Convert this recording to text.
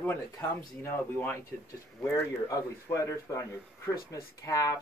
Everyone that comes, you know, we want you to just wear your ugly sweaters, put on your Christmas caps.